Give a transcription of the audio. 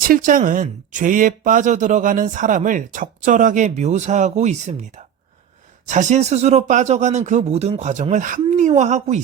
7장은 죄에 빠져들어가는 사람을 적절하게 묘사하고 있습니다. 자신 스스로 빠져가는 그 모든 과정을 합리화하고